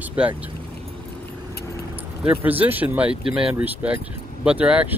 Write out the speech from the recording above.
Respect. Their position might demand respect, but their actions.